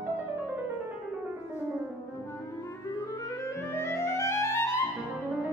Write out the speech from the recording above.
(no speech)